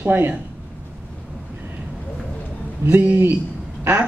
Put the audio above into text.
Plan. The